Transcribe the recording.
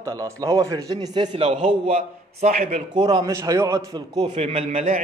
أصل هو فرجاني ساسي لو هو صاحب الكرة مش هيقعد في الملاعب.